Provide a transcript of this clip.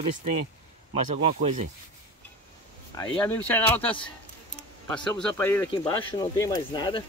Ver se tem mais alguma coisa aí. Aí, amigos internautas, passamos o aparelho aqui embaixo, não tem mais nada.